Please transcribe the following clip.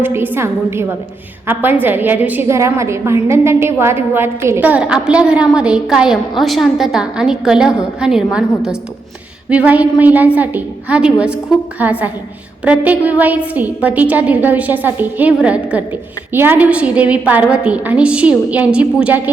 गोष्टी सांगून ठेवाव्या. आपण जर या दिवशी घरामध्ये भांडणतंटे, वादविवाद केले तर आपल्या घरामध्ये कायम अशांतता आणि कलह हा निर्माण होत असतो. विवाहित महिलांसाठी हा दिवस खूप खास आहे. प्रत्येक विवाहित स्त्री पतीच्या दीर्घायुष्यासाठी हे व्रत करते. या दिवशी देवी पार्वती आणि शिव यांची पूजा.